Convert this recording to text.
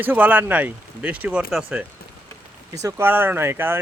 কিছু বলার নাই, বৃষ্টি পড়তেছে, কিছু করারও নাই, কারণ।